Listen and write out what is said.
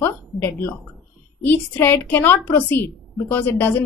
a deadlock. Each thread cannot proceed because it doesn't